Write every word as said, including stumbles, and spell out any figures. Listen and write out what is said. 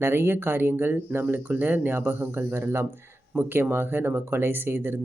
நிறைய காரியங்கள் நம்மளுக்குள்ள ஞாபகங்கள் வரலாம். முக்கியமாக நம்ம கொலை செய்திருந்த.